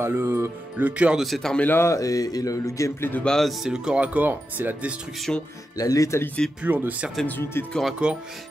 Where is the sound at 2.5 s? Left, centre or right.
Left.